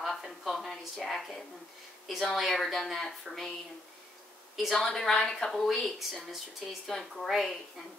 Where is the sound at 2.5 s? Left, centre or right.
Centre.